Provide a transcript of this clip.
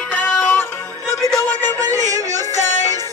Down. No be the one never leave your side.